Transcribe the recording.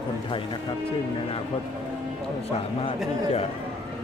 คนไทยนะครับ ซึ่งในอนาคต ก็สามารถที่จะ